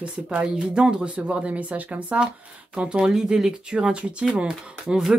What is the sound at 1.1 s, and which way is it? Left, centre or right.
Speech, right.